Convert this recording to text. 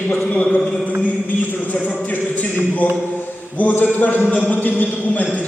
Постанови Кабінету міністрів, це фактично цілий блок. Було затверджено нормативні документи.